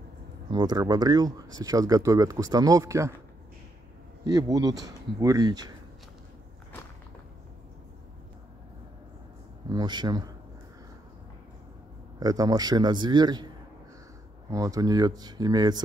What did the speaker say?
Вот рободрил. Сейчас готовят к установке и будут бурить. В общем, эта машина зверь. Вот у нее имеется